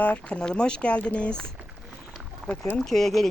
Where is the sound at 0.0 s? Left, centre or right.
Centre.